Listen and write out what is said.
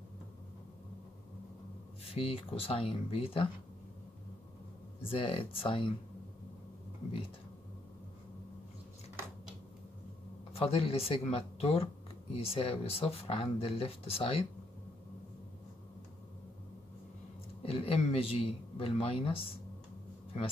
في cosine beta زائد sine beta. فاضل لي sigma ال torque يساوي 0 عند ال left side، ال mg بال minus.